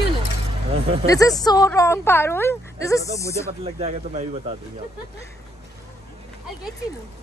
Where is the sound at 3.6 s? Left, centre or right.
Right.